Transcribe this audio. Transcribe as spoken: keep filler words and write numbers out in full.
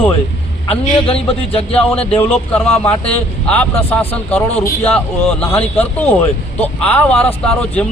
હોય, અન્ય ઘણી બધી જગ્યાઓને ડેવલપ કરવા માટે આ પ્રશાસન કરોડો રૂપિયા અ, લહાણી કરતું હોય, તો આ વારસદારો જેમ.